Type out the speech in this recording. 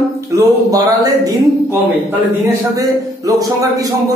লোক বাড়ালে দিন কমে, তাহলে দিনের সাথে লোক সংখ্যার কি সম্পর্ক?